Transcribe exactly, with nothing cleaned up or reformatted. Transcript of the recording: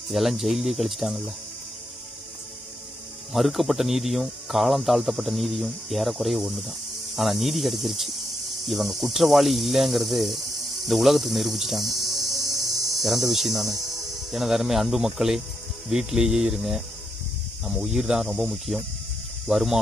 இதெல்லாம் ஜெயிலே கழிச்சிட்டாங்கல்ல. மறுக்கப்பட்ட நீதியும் காலம் தாழ்த்தப்பட்ட நீதியும் ஏறக்குறைய ஒன்று தான். ஆனால் நீதி கிடைச்சிருச்சு. இவங்க குற்றவாளி இல்லைங்கிறது இந்த உலகத்துக்கு நிரூபிச்சிட்டாங்க. இறந்த விஷயம் தானே. எனது அருமை அன்பு மக்களே, வீட்டிலேயே இருங்க. நம்ம உயிர் தான் ரொம்ப முக்கியம். வருமானம்.